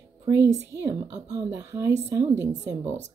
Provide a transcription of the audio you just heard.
Praise him upon the high sounding cymbals.